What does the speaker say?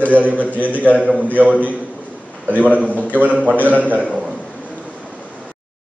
గారి యొక్క జయంతి కార్యక్రమం ఉంది కాబట్టి అది మనకు ముఖ్యమైన పండుగ లాంటి కార్యక్రమం.